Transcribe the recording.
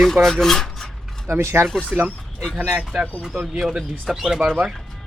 করার জন্য। তো আমি শেয়ার করছিলাম, এইখানে একটা কবুতর গিয়ে ওদের ডিস্টার্ব করে বারবার।